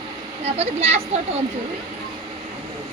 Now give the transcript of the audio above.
లేకపోతే గ్లాస్ తోటి వంచు.